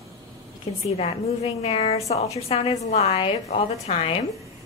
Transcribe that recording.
You can see that moving there. So ultrasound is live all the time.